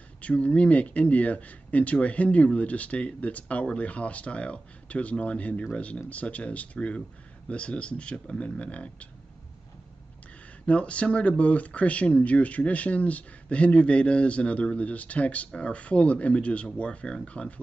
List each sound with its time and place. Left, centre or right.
0.2 s speech: left
10.7 s speech: left